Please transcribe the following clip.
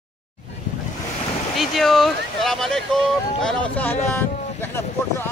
Video. السلام عليكم، أهلا وسهلا، نحن في برج.